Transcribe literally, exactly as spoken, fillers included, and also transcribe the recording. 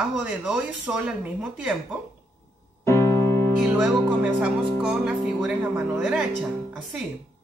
De do y sol al mismo tiempo. Y luego comenzamos con la figura en la mano derecha, así.